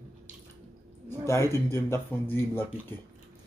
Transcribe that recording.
Si ta rete m te m ta fè yon diri blan pike.